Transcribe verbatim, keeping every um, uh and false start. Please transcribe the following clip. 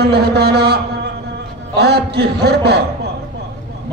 अल्लाह ताला आपकी हर बात।